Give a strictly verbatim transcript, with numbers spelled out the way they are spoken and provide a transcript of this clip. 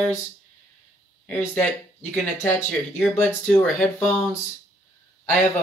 Here's that you can attach your earbuds to or headphones. I have a